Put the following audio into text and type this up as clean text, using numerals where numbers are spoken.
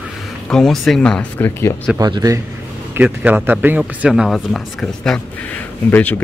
Com ou sem máscara aqui, ó. Você pode ver que ela tá bem opcional as máscaras, tá? Um beijo.